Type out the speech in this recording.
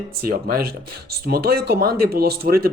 Ці обмеження. З метою команди було створити.